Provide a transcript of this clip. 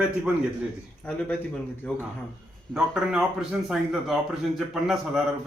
ती पण घेतली होती. ॲलोपॅथी पण घेतली, ओके. हां. डॉक्टरांनी ऑपरेशन सांगितलं होतं. ऑपरेशनचे 50,000 रुपये.